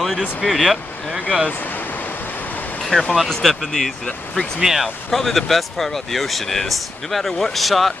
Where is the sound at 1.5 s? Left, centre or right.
Left.